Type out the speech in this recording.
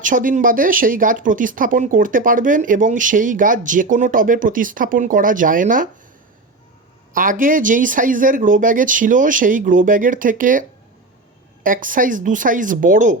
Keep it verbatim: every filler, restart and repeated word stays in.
ছ দিন বাদে সেই গাছ প্রতিস্থাপন করতে পারবেন এবং সেই গাছ যে কোনো টবে প্রতিস্থাপন করা যায় না। আগে যেই সাইজের গ্রো ব্যাগে ছিল সেই গ্রো ব্যাগের থেকে এক সাইজ দু সাইজ বড়।